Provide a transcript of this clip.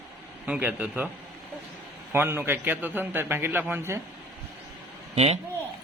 શું કહેતો હતો? ફોનનું કંઈક કહેતો હતો ને? તારી પાસે કેટલા ફોન છે, હે?